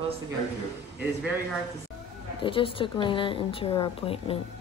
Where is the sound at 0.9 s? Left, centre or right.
Centre.